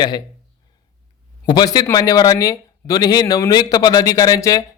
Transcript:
आहे. उपस्थित मान्यवरांनी दोन्ही नवनियुक्त पदाधिकाऱ्यांचे.